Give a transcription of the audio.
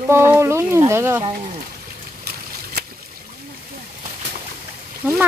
Bô lú như thế rồi. Nó mà.